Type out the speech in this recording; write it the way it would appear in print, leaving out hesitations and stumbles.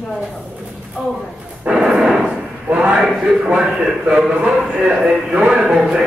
Over. Well, hi, good question. So the most enjoyable thing